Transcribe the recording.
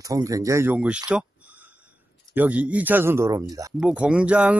돈 굉장히 좋은 것이죠. 여기 2차선 도로입니다. 뭐 공장.